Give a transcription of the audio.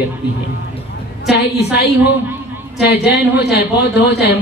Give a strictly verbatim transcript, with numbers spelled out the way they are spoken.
व्यक्ति है, चाहे ईसाई हो, चाहे जैन हो, चाहे बौद्ध हो, चाहे।